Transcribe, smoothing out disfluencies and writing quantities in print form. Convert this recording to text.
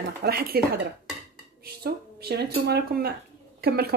راحت لي الهضرة، شفتوا؟ ماشي غير نتوما راكم كملكم.